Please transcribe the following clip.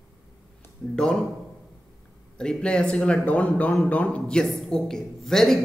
Done. Reply ଆସିଗଲା, done, done, done. Yes, okay, very.